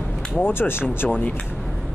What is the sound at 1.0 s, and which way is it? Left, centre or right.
Speech, left.